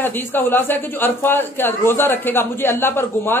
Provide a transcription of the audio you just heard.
हदीस का खुलासा है कि जो अरफा का रोजा रखेगा, मुझे अल्लाह पर गुमान।